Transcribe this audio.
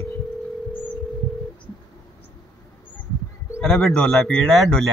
अरे बे ढोला पीड़ा है, ढोलिया।